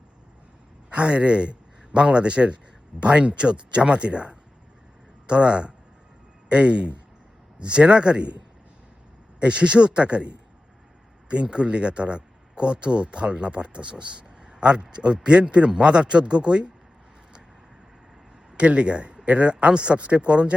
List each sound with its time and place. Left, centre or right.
0.9 s a man's voice: right
9.4 s speech: right
11.5 s speech: right
18.5 s speech: right